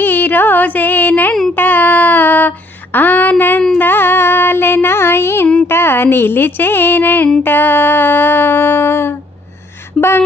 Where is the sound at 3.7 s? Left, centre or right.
Left.